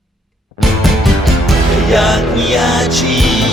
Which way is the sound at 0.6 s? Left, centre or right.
Centre.